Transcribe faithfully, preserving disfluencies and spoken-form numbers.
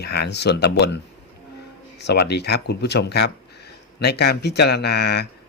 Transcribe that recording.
หารส่วนตำบล สวัสดีครับคุณผู้ชมครับ ในการพิจารณา